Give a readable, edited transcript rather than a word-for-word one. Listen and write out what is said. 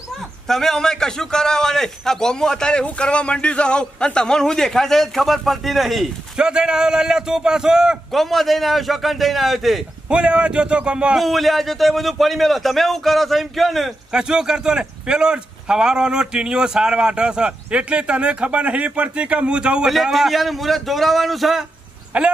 તમે અમે કશું કરાવવા નહીં. આ ગોમમાં અત્યારે હું કરવા માંડ્યું છે હવ, અને તમને હું દેખાય છે એ જ ખબર પડતી નહીં. શું થઈને આવ્યો લાલ્યા તું પાછો? ગોમમાં જઈને આવ્યો, શોકન જઈને આવ્યો તે. હું લેવા જોતો ગોમમાં? હું લેવા જતો એ બધું પડી મેલો. તમે શું કરો છો એમ કયો ને? કશું કરતો ને, પેલો હવારોનો ટીણીયો સાર વાઢો છે એટલે તને ખબર નહીં પડતી કે હું જઉં? એટલે ટીણીયાનું મુહૂર્ત જોવરાવાનું છે. એટલે.